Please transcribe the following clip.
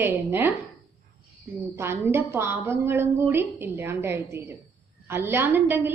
തന്റെ പാപങ്ങളും കൂടി ഇല്ലാണ്ടായിത്തീരും. അല്ലാന്നുണ്ടെങ്കിൽ.